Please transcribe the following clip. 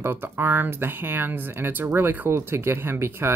Both the arms, the hands, and it's really cool to get him because